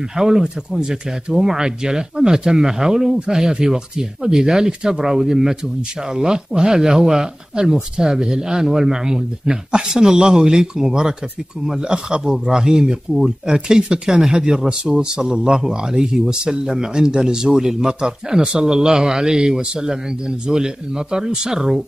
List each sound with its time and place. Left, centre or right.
0.1 s speech: centre